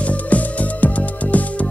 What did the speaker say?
(no speech)